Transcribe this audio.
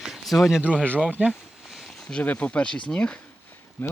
Сьогодні 2 жовтня. Вже випав перший сніг. Ми